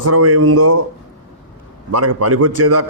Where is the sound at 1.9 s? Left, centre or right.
Right.